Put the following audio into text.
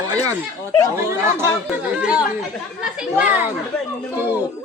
Ayan. Oh, tapos. Sige, sige, sige. One, two.